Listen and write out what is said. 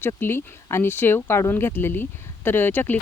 चकली आणि शेव काढून घेतलेली. तर चकली.